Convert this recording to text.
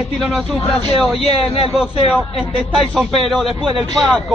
Estilo no es un fraseo y en el boxeo este es Tyson, pero después del Paco.